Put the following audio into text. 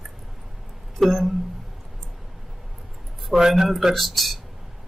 Then final text.